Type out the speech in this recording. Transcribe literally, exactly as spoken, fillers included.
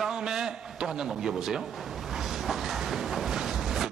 다음에 또 한 장 넘겨보세요. 그